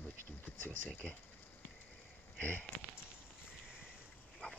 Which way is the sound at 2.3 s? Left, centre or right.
Left.